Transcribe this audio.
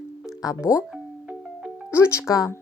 Або жучка.